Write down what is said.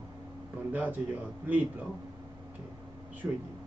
Ronda ces yog leap los? Suaj yim.